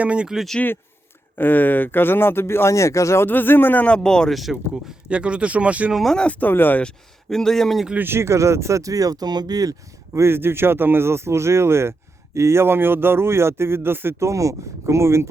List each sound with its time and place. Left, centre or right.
0.0 s speech: centre
0.3 s speech: centre
1.4 s speech: left
3.2 s speech: left
3.8 s speech: centre
4.4 s speech: centre
5.9 s speech: centre
6.4 s speech: left
6.8 s speech: centre
7.9 s speech: right
10.2 s speech: right